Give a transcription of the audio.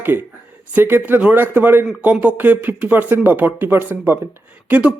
সেক্ষেত্রে ধরে রাখতে পারেন কমপক্ষে 50% বা 40% পাবেন। কিন্তু